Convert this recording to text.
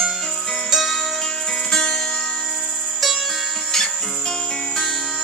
(no speech)